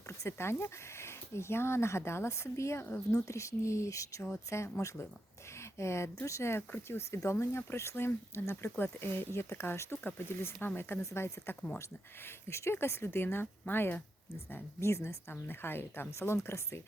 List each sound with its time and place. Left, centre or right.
0.2 s speech: left
4.4 s speech: left
7.2 s speech: left
10.0 s speech: left
11.0 s speech: left
14.5 s speech: left